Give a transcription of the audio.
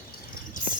It's